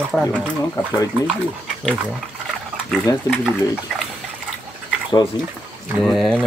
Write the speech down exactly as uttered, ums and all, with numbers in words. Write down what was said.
Pra nada. Não, cara, porque leite meio dia. Pois é. duzentos e trinta de leite. Sozinho. É, né?